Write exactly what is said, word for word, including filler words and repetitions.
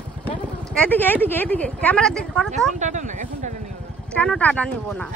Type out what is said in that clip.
এদিকে এদিকে এদিকে ক্যামেরার দিকে করো তো। এখন টাটা না, এখন টাটা নিও না। কেন টাটা নিব না?